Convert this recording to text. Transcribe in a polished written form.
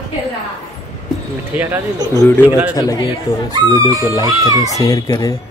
Video अच्छा लगे तो इस वीडियो को लाइक करें, शेयर करें।